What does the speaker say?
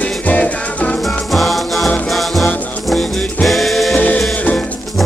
Manga nanga na frigiteri.